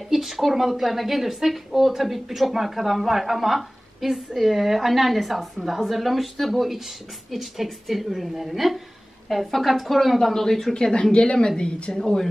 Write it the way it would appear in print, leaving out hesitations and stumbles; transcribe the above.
İç korumalıklarına gelirsek o tabii birçok markadan var ama biz anneannesi aslında hazırlamıştı bu iç tekstil ürünlerini. Fakat koronadan dolayı Türkiye'den gelemediği için o